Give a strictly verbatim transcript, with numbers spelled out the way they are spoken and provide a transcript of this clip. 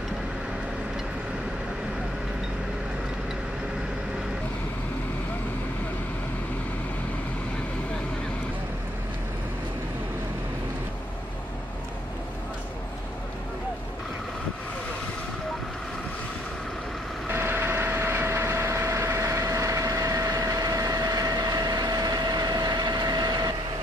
(no speech)